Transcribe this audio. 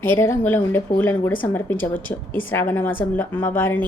ఎర్ర రంగులో ఉండే పువ్వులను కూడా సమర్పించవచ్చు. ఈ శ్రావణ మాసంలో అమ్మవారిని.